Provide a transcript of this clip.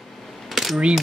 Three.